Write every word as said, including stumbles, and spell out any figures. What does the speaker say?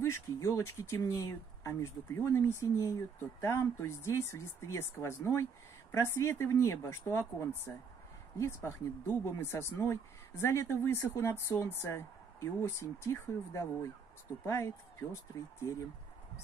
Вышки елочки темнеют, а между кленами синеют, то там, то здесь в листве сквозной просветы в небо, что оконца. Лес пахнет дубом и сосной, за лето высох он от солнца, и осень тихою вдовой вступает в пестрый терем.